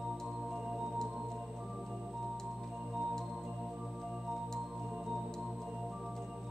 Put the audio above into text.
(no speech)